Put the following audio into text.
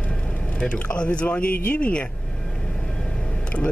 Jedu. Ale vyzvánějí divně. Tahle.